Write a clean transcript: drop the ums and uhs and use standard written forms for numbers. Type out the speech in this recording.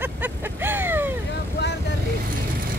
Dios guarda, Ricky.